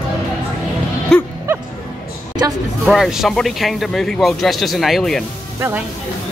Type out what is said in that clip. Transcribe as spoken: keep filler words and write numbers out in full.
Justice Bro, somebody came to Movie World dressed as an alien. Really?